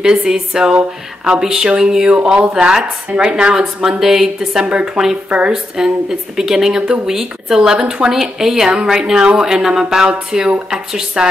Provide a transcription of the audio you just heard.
Busy, so I'll be showing you all that. And right now it's Monday, December 21st, and it's the beginning of the week. It's 11:20 a.m. right now, and I'm about to exercise.